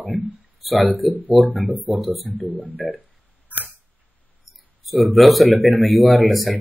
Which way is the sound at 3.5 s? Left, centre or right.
Right.